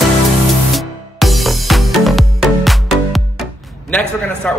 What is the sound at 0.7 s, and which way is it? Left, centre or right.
Music, centre.